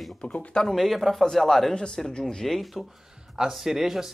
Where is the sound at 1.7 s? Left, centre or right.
Left.